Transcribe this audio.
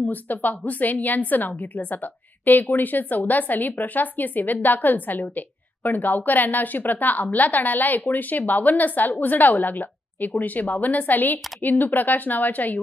मुस्तफा हुसेन यांचं नाव घेतलं जातं. ते 1914 साली प्रशासकीय सेवेत दाखल झाले होते. पण गावकऱ्यांना अशी प्रथा अंमलात आणायला 1952 साल उजडावं लागलं. 1952 साली इंदू प्रकाश नावाच्या